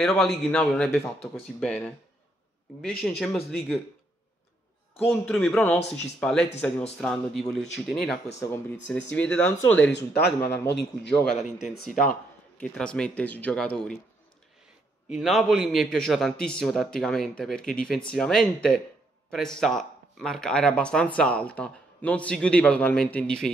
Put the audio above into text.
Europa League il Napoli non ebbe fatto così bene. Invece in Champions League, contro i miei pronostici, Spalletti sta dimostrando di volerci tenere a questa competizione. Si vede non solo dai risultati, ma dal modo in cui gioca, dall'intensità che trasmette ai suoi giocatori. Il Napoli mi è piaciuto tantissimo tatticamente, perché difensivamente pressa marca era abbastanza alta, non si chiudeva totalmente in difesa.